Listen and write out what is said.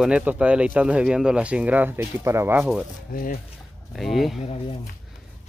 Neto está deleitándose viendo las 100 gradas de aquí para abajo, ¿verdad? Sí. Ahí. No, mira bien.